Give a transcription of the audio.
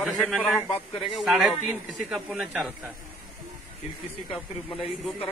जैसे मैंने बात करेंगे 3.5, किसी का 3.75 होता है, फिर किसी का फिर मतलब दो तरह।